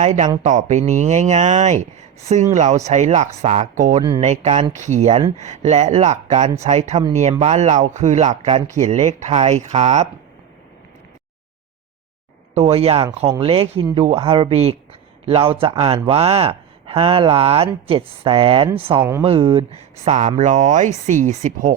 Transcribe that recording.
ดังต่อไปนี้ง่ายๆ ซึ่งเราใช้หลักสากลในการเขียน และหลักการใช้ธรรมเนียมบ้านเราคือหลักการเขียนเลขไทยครับ ตัวอย่างของเลขฮินดูอาราบิก เราจะอ่านว่า 5,720,346